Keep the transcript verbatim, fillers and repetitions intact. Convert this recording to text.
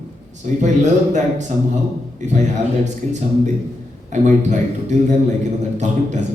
So if I learn that somehow, if I have that skill someday, I might try to. Till then, like you know, that thought doesn't.